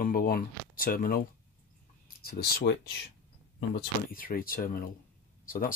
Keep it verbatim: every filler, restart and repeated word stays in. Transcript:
Number one terminal to the switch number twenty-three terminal. So that's